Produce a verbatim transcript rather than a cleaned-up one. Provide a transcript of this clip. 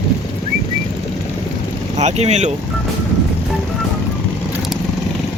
हा की मेलो.